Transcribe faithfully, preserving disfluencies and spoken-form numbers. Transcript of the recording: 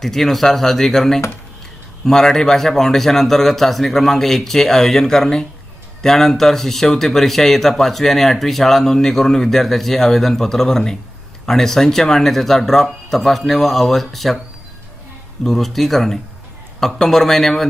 तिथीनुसार साजरी करणे. मराठी भाषा फाउंडेशन अंतर्गत चाचणी क्रमांक एकचे आयोजन करणे. त्यानंतर शिष्यवृत्ती परीक्षा इयत्ता पाचवी आणि आठवी शाळा नोंदणी करून विद्यार्थ्याचे आवेदनपत्र भरणे आणि संच मान्यतेचा ड्राफ्ट तपासणे व आवश्यक दुरुस्ती करणे. ऑक्टोबर महिन्यामध्ये.